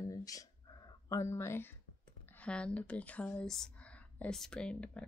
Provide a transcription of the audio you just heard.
On my hand because I sprained my